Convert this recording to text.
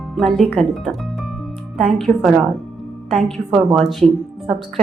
మళ్ళీ కలుద్దాం. Thank you for all. Thank you for watching. Subscribe.